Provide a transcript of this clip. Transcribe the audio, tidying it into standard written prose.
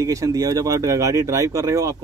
Indication दिया है, जब आप गाड़ी ड्राइव कर रहे हो आपको।